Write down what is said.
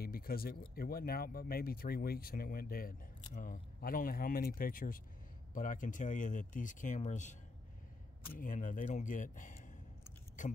Because it wasn't out but maybe 3 weeks and it went dead. I don't know how many pictures, but I can tell you that these cameras, and they don't get.